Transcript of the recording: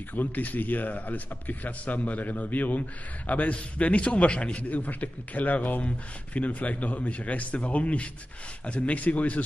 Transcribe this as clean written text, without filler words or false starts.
Gründlich sie hier alles abgekratzt haben bei der Renovierung. Aber es wäre nicht so unwahrscheinlich, in irgendeinem versteckten Kellerraum finden vielleicht noch irgendwelche Reste. Warum nicht? Also in Mexiko ist es